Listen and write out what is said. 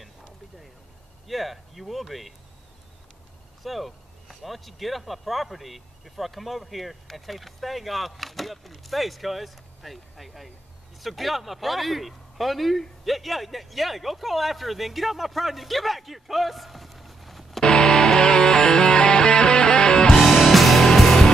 I'll be damned. Yeah, you will be. So, why don't you get off my property before I come over here and take this thing off and get up in your face, cuz. Hey, hey, hey. So get off my property. Honey? Honey? Yeah, go call after her then. Get off my property. Get back here, cuz.